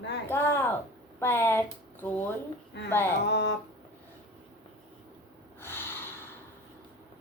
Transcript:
ได้ 9808 ตอบ